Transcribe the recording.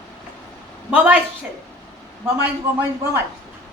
বাবা এসছে, বামাইশ বামাইশ বামাইশ।